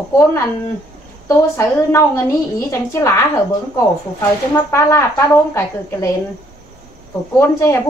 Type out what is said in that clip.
ꞌcốn ăn ꞌtố sáư ꞌnọng ăn ꞌnị ꞌí chắng ꞌchí lả hảư bớng ꞌcọ phủ phaư chắng ꞌmá pá ꞌlạ pá ꞌlốm cai ꞌcọ ꞌlến. Phủ ꞌcốn ꞌchí hảư